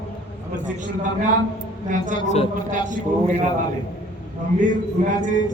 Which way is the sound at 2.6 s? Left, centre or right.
Right.